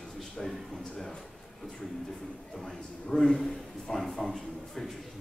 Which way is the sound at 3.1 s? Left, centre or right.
Centre.